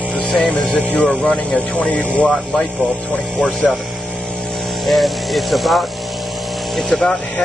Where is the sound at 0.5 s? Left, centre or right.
Left.